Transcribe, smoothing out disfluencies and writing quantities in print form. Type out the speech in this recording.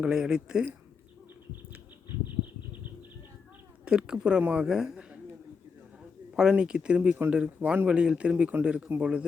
அளித்து தெற்கு புறமாக பழனிக்கு திரும்பிக் கொண்டிருக்கும் வான்வழியில் திரும்பிக் கொண்டிருக்கும் பொழுது.